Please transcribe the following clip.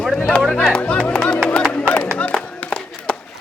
ഓടുന്നില്ല, ഓടട്ടെ.